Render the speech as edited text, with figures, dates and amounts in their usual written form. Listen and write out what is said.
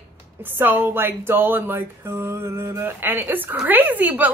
So like dull and like, and it's crazy, but.